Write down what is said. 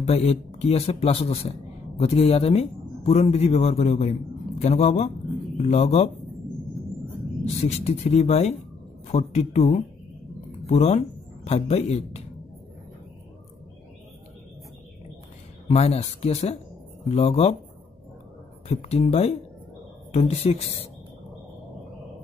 বাই 8 কি আছে? প্লাছত আছে। গতিকে ইয়াত আমি পূৰণ বিধি ব্যৱহাৰ কৰিব পাৰিম। কেনেকুৱা হ'ব? Log of 63 by 42 পূৰণ 5 বাই 8 মাইনাছ কি আছে? Log of 15 by 26।